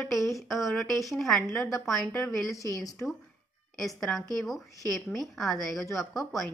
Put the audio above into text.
rotation handler the pointer will change to, इस तरह के वो शेप में आ जाएगा जो आपका पॉइंटर।